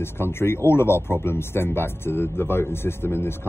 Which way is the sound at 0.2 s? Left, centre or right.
Left.